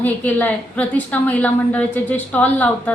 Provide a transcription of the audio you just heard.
हे केलं आहे. प्रतिष्ठा महिला मंडळाचे जे स्टॉल लावतात.